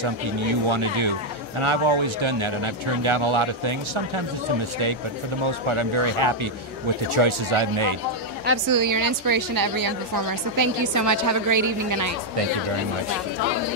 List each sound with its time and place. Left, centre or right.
0.0 s speech: right
5.4 s speech: right
8.6 s a woman's voice: right